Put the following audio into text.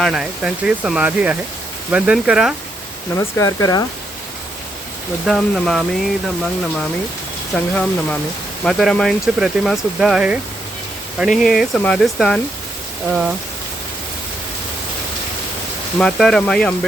आहे, त्यांची ही समाधी आहे. वंदन करा, नमस्कार करा. बुद्धं नमामि, धम्मं नमामि, संघम नमामि. माता रमाईंची प्रतिमासुद्धा आहे आणि हे समाधीस्थान माता रमाई.